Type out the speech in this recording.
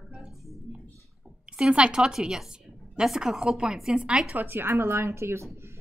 Since I taught you, yes. That's the whole point. Since I taught you, I'm allowing to use it.